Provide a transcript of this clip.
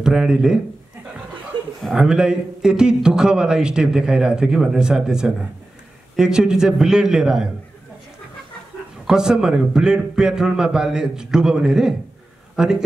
प्राणीले हामीलाई यति दुःखवाला स्टेप देखाइरहेको थियो कि भनेर साध्य छैन। एकचोटि चाहिँ ब्लेड लिएर आयो, कसम भनेको ब्लेड पेट्रोलमा बाल्ने डुबाउने रे, अनि।